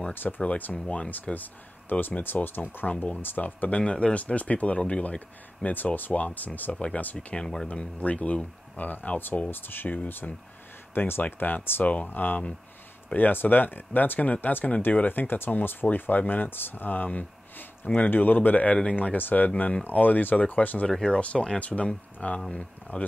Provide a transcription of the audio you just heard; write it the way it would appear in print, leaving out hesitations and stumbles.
Except for like some ones, because those midsoles don't crumble and stuff. But then there's people that'll do like midsole swaps and stuff like that, so you can wear them, reglue outsoles to shoes and things like that. So, but yeah, so that's gonna do it. I think that's almost 45 minutes. I'm gonna do a little bit of editing, like I said, and then all of these other questions that are here, I'll still answer them. I'll just